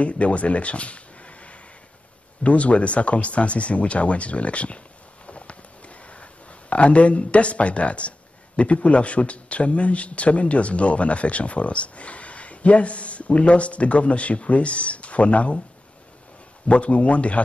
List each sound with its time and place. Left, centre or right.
0.0 s speech: left
16.6 s speech: left